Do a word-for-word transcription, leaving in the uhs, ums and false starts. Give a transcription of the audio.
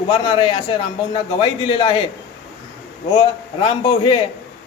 उभारणार आहे असे रामभाऊंना गवाही दिलेला आहे व रामभाऊ हे.